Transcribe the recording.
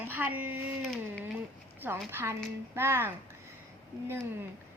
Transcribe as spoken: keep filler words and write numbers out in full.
พันหนึ่งสองพันบ้าง หนึ่ง